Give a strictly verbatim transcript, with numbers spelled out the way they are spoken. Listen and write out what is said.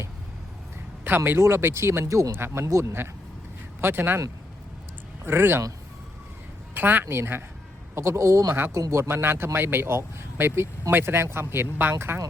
ถ้าไม่รู้แล้วไปชี้มันยุ่งฮะมันวุ่นฮะ เพราะฉะนั้น เรื่อง พระนี่นะฮะปรากฏว่าโอ้มหากรุงบวชมานานทำไมไม่ออกไม่ไม่แสดงความเห็นบางครั้ง